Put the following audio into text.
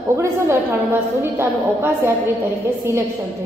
1998માં સુનીતાનું અવકાશયાત્રી તરીકે સિલેક્શન થયું.